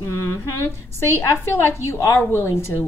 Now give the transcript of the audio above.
See, I feel like you are willing to.